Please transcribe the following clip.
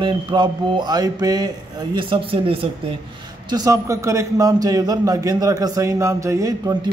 प्राबो, आई पे, ये सब से ले सकते हैं। जैसा आपका करेक्ट नाम चाहिए, उधर नागेंद्रा का सही नाम चाहिए। 20।